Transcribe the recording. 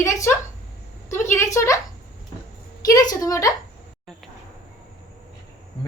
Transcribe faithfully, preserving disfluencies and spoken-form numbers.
কি দেখছো তুমি? কি দেখছো ওটা? কি দেখছো তুমি ওটা?